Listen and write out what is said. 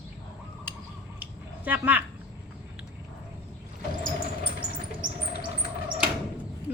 แซ่บมาก